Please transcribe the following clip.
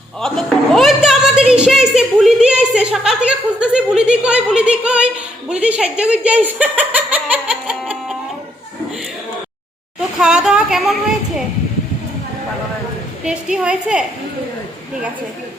অতক্ষণ ওই তো আমাদের ইসে আইছে, বুলি দিয়ে আইছে। সকাল থেকে খুঁজতেছি বুলি দি কই, বুলি দি কই, বুলি দি সাহায্য করে আইছে। তো খাওয়া দাওয়া কেমন হয়েছে? টেস্টি হয়েছে? ঠিক আছে।